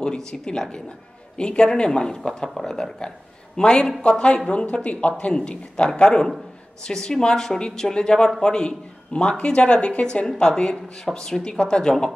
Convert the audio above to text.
পরিচিতি লাগে না। এই কারণে মায়ের কথা পড়া দরকার। মায়ের কথাই গ্রন্থটি অথেন্টিক। তার কারণ শ্রী শ্রী মার শরীর চলে যাওয়ার পরেই মাকে যারা দেখেছেন তাদের সব স্মৃতিকথা জমা।